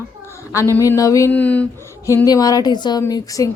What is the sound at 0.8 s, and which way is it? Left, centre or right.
Speech, centre.